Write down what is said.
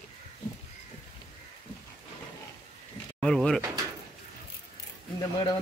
ஒரு இந்த மேடை.